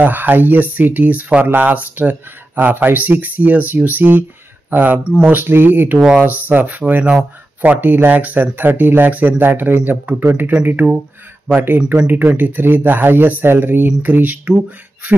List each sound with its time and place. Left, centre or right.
0.0 s speech: right